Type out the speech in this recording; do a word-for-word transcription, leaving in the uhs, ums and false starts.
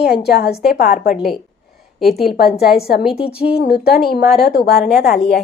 यांच्या हस्ते पार पडले. येथील पंचायत समितीची नूतन इमारत उभारण्यात आली आहे.